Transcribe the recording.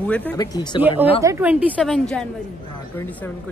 हुए थे? अबे ठीक से ये हुए थे 27 जनवरी। हाँ, 27 को।